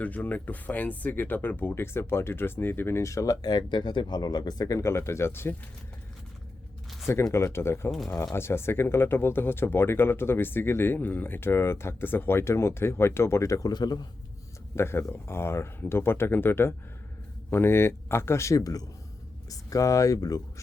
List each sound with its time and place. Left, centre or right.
0.0 s speech: centre; by 4.8 s left
4.8 s speech: left
7.3 s speech: left
7.9 s speech: centre
8.1 s speech: left
13.7 s a man's voice: left
14.8 s speech: left